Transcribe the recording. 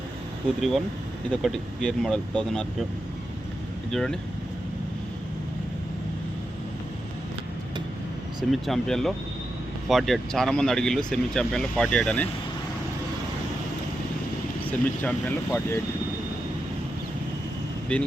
231, ఇది ఒకటి gear model 1000 RPM. ఇది చూడండి, సెమీ ఛాంపియన్లో 48. చాలా మంది అడిగిళ్ళు సెమీ ఛాంపియన్లో 48 అని. సెమీ ఛాంపియన్లో 48. దీనికి.